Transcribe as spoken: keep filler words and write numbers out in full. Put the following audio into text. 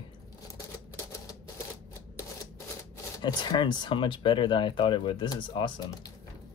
It turned so much better than I thought it would. This is awesome.